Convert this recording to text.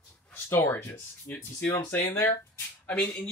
Storages. You see what I'm saying there? I mean, and